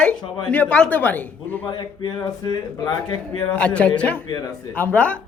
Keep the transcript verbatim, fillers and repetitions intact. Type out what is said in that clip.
সবাই নিয়ে পালতে পারে। ব্লু বার এক পেয়ার আছে, ব্ল্যাক এক পেয়ার আছে, রেড আচ্ছা আচ্ছা এক পেয়ার আছে। আমরা।